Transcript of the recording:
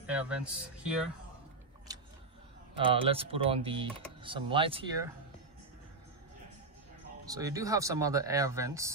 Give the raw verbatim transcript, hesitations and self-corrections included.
Air vents here. Uh, let's put on the some lights here. So you do have some other air vents.